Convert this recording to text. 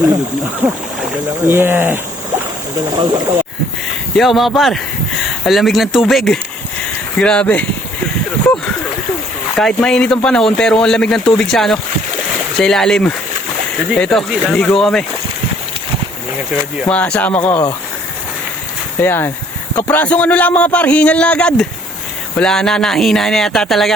Yeah. Yo mga par, ang lamig ng tubig. Grabe. Whew. Kahit mainit ang panahon pero ang lamig ng tubig sa ano, sa ilalim. Ito, ligo kami. Mga kasama ko. Ayan. Kaprasong ano lang mga par, hingal na agad. Wala na, nahina na yata talaga.